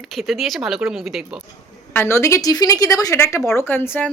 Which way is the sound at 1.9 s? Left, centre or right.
Left.